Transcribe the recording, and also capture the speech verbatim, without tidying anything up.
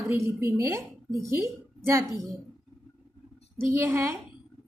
लिपि में लिखी जाती है। तो ये है।